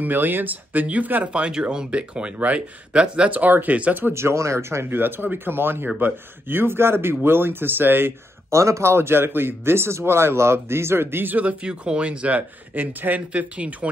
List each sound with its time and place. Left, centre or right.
0.0 s speech: right
4.1 s a man's voice: right
8.5 s a man's voice: right